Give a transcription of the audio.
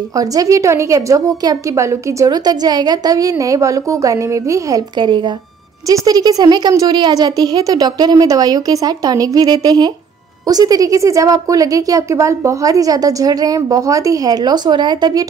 और जब ये टॉनिक एब्जॉर्ब होकर आपकी बालों की जड़ों तक जाएगा तब ये नए बालों को उगाने में भी हेल्प करेगा। जिस तरीके से हमें कमजोरी आ जाती है तो डॉक्टर हमें दवाइयों के साथ टॉनिक भी देते हैं, उसी तरीके से जब आपको लगे कि आपके बाल बहुत ही ज़्यादा झड़ रहे हैं, बहुत ही हेयर लॉस हो रहा है, तब ये